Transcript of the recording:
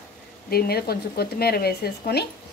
దీని మీద కొంచెం కొత్తిమీర వేసేసుకొని.